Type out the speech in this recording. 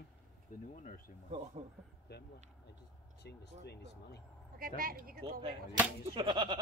The new one or same one? Same one. I just changed the string this morning. Okay, Bet, you can go wait.